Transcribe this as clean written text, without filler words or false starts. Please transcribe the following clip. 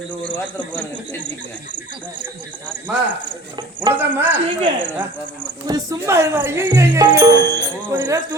ஒரு வாரத்துல பாருங்க, தெரிஞ்சுக்கங்க. அம்மா, உன்னதாம்மா. ஏங்க, கொஞ்சம் சும்மா இருங்க. ஐயோ, ஐயோ, ஐயோ. கொஞ்ச நேரம்.